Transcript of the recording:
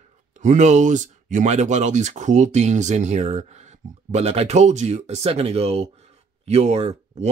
Who knows? You might have got all these cool things in here. But like I told you a second ago, your